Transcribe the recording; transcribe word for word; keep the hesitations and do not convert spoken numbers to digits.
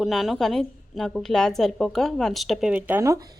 కానీ నాకు క్లాత్ సరిపోక వన్ స్టెప్పే పెట్టాను.